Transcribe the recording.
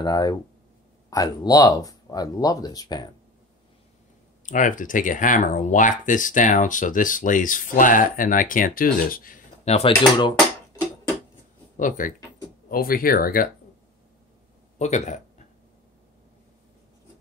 I love this pan. I have to take a hammer and whack this down so this lays flat, and I can't do this. Now if I do it over, look, over here, I got, look at that.